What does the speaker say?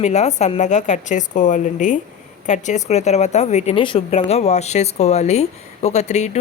ఇలా సన్నగా కట్ చేసుకోవాలండి. కట్ చేసుకున్న తర్వాత వీటిని శుభ్రంగా వాష్ చేసుకోవాలి. ఒక 3 to